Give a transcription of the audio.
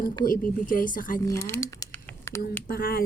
Ko ibibigay sa kanya yung pangalan.